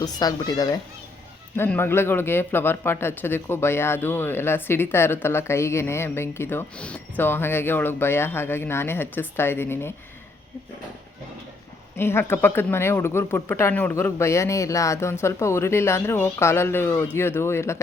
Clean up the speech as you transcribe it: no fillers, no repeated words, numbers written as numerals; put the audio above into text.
ತುಸ್ಸಾಗ್ಬಿಟ್ಟಿದ್ದಾವೆ. ನನ್ನ ಮಗಳುಗಳಿಗೆ flower pot ಹಚ್ಚೋದಕ್ಕೂ ಭಯ, ಅದು ಎಲ್ಲ ಸಿಡಿತಾ ಇರುತ್ತಲ್ಲ ಕೈಗೇನೆ ಬೆಂಕಿದು. ಸೊ ಹಾಗಾಗಿ ಅವಳಿಗೆ ಭಯ, ಹಾಗಾಗಿ ನಾನೇ ಹಚ್ಚಿಸ್ತಾ ಇದ್ದೀನಿ. ಈ ಅಕ್ಕಪಕ್ಕದ ಮನೆ ಹುಡುಗರು, ಪುಟ್ ಪುಟಾಣಿ ಹುಡುಗರಿಗೆ ಭಯನೇ ಇಲ್ಲ. ಅದೊಂದು ಸ್ವಲ್ಪ ಉರಿಲಿಲ್ಲ ಅಂದರೆ ಹೋಗಿ ಕಾಲಲ್ಲಿ ಒದಿಯೋದು ಎಲ್ಲ.